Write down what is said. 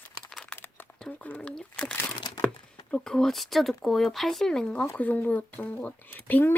잠깐만요. 이렇게 와 진짜 두꺼워요. 80매인가? 그 정도였던 것 같아요. 100매.